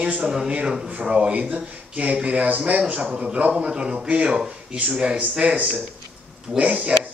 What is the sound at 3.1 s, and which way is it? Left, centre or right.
Speech, right.